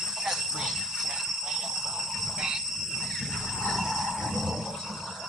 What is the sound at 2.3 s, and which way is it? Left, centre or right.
Insect, centre.